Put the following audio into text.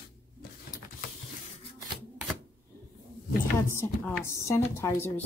They had sanitizers.